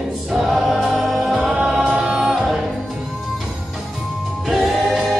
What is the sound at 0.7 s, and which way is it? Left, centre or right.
Music, centre.